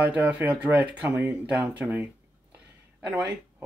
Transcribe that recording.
Why do I feel dread coming down to me? Anyway,